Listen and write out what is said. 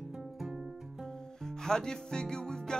How do you figure we've got?